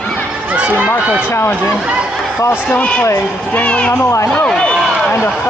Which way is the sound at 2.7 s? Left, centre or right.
Left.